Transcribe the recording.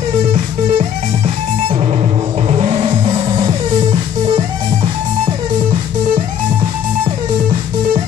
(no speech)